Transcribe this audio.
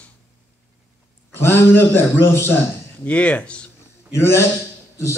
Climbing up that rough side. Yes. You know, that's the